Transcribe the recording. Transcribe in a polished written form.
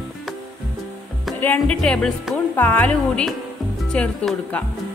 2 table spoon പാല് കൂടി ചേർത്ത് കൊടുക്കാം.